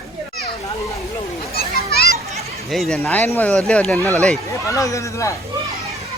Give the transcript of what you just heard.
ஏய், இது நாயன்மா வரல வரல என்ன லே.